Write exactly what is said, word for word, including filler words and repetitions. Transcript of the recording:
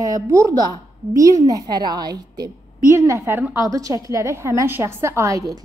Burada bir nəfərə aiddir. Bir nəfərin adı çəkilərək həmən şəxsə aid edilir.